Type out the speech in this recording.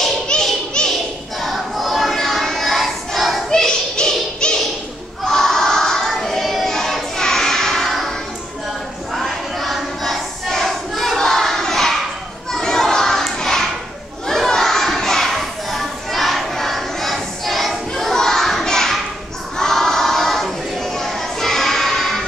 Beep, beep, beep. The horn on the bus goes beep, beep, beep, all through the town. The driver on the bus says, move on back, move on back, move on back. The driver on the bus says, move on back, all through the town.